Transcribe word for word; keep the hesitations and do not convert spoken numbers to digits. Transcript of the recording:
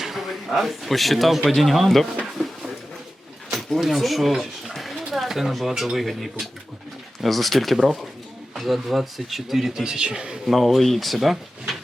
Посчитав по деньгам Да. і поняв, що це набагато вигідніша покупка. За скільки брав? За двадцять чотири тисячі. На O L X, да?